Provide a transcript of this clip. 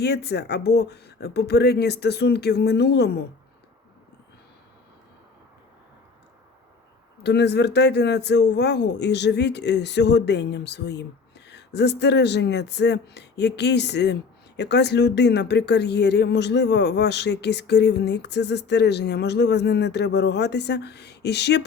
Або попередні стосунки в минулому, то не звертайте на це увагу і живіть сьогоденням своїм. Застереження – це якась людина при кар'єрі, можливо, ваш якийсь керівник, це застереження, можливо, з ним не треба ругатися. І ще